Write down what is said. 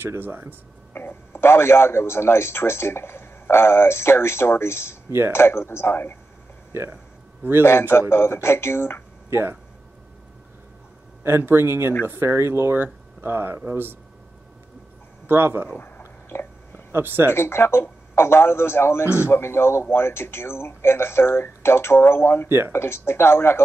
Designs. Baba Yaga was a nice, twisted, scary stories type of design. Yeah. Really and the pig dude. Yeah. And bringing in the fairy lore, that was bravo. Yeah. Upset. You can tell a lot of those elements is what Mignola wanted to do in the third Del Toro one. Yeah. But they're just like, no, we're not going.